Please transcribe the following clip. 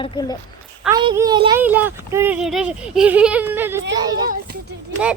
നടക്കുന്നുണ്ട്. അഴകിയ ലൈല.